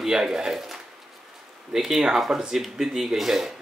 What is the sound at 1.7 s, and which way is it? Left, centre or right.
Speech, centre.